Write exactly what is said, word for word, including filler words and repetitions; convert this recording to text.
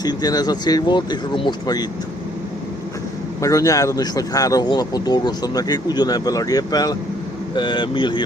Szintén ez a cég volt, és akkor most meg itt. Meg a nyáron is vagy három hónapot dolgoztam nekik, ugyanebben a géppel, Mill.